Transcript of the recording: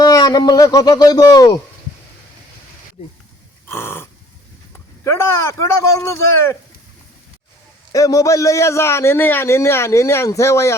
আন, আমার লগে কথা কইব। কেডা কেডা করতেছে? এ মোবাইল লইয়া যান, এনে আন, এনে আন, এনে আনছে ওই।